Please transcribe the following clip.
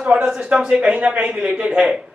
Order system से कहीं ना कहीं रिलेटेड है।